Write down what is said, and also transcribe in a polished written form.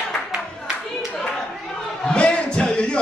Man tell you you're